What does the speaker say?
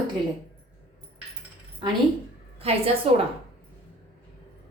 घातलेलं आहे आणि खायचा सोडा.